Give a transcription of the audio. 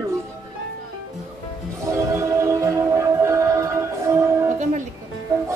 Huwag ka malikot.